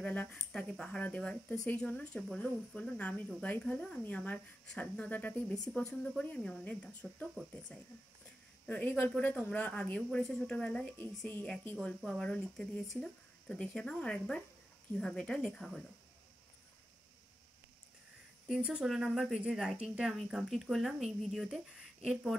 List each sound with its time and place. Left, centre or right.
0.0 s speech: centre
0.8 s speech: centre
8.6 s speech: centre
9.1 s speech: centre
12.0 s speech: centre
18.5 s speech: centre